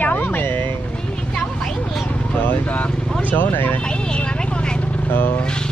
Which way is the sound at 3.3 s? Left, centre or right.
Left.